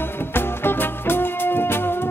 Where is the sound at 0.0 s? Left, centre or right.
Left.